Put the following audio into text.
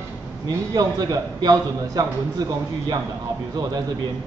您用这个标准的像文字工具一样的啊，比如说我在这边。